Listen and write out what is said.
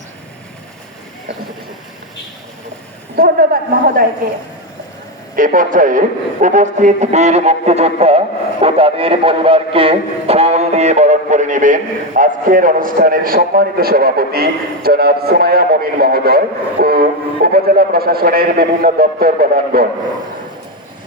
ধন্যবাদ মহোদয়কে। এ পর্যায়ে উপস্থিত বীর মুক্তিযোদ্ধা ও তাদের পরিবারকে ফুল দিয়ে বরণ করে নেবেন আজকের অনুষ্ঠানের সম্মানিত সভাপতি জনাব সুমাইয়া মমিন মহোদয় ও উপজেলা প্রশাসনের বিভিন্ন দপ্তর প্রধানগণ।